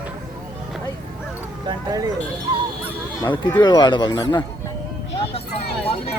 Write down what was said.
मला किती वेळ वाट बघणार ना?